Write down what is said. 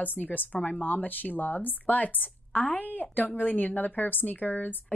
Sneakers for my mom that she loves, but I don't really need another pair of sneakers.